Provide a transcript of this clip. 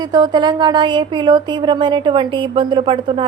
తో తెలంగాణ, ఏపీలో తీవ్రమైనటువంటి ఇబ్బందులు పడుతున్నారు.